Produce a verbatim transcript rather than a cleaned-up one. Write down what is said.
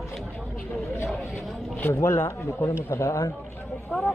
Pag wala, di ko na magpadaan.